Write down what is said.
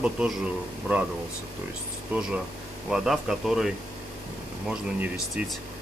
Тоже радовался. То есть тоже вода, в которой можно нерестить.